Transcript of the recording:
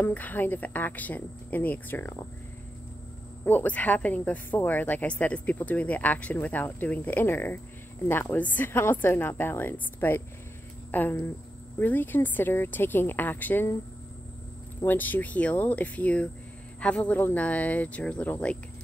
Some kind of action in the external. What was happening before, like I said, is people doing the action without doing the inner, and that was also not balanced. But really consider taking action once you heal. If you have a little nudge or a little like